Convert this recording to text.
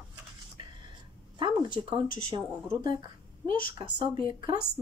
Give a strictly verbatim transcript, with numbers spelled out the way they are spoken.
Tam, gdzie kończy się ogródek, mieszka sobie krasnoludek.